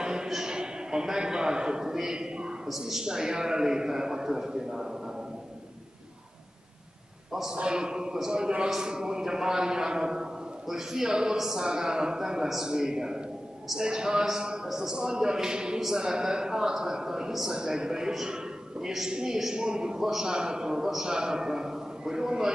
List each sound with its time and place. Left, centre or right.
0.0 s a sound: centre
0.3 s a man's voice: centre
7.6 s a man's voice: right